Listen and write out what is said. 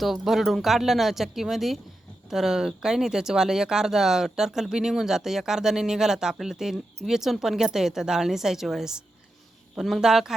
तो भरडून काढलं ना चक्कीमध्ये तर काही नाही, त्याचंवालं एक अर्धा टरकल बी निघून जातं, एक अर्धा नाही निघाला तर आपल्याला ते वेचून पण घेता येतं डाळ निसायच्या वेळेस. पण मग डाळ.